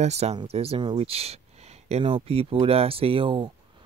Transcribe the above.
Songs, you see me, which, you know, people would say, yo,